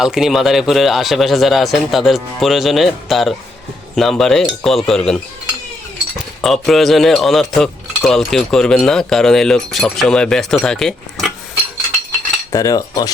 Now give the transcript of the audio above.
কালকিনি মাদারীপুরের আশেপাশে যারা আছেন তাদের প্রয়োজনে তার নাম্বারে কল করবেন, অপ্রয়োজনে অনর্থক কল কেউ করবেন না, কারণ এই লোক সবসময় ব্যস্ত থাকে। তার।